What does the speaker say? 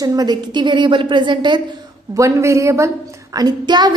मध्ये किती variable present आहेत? One variable. आणि त्या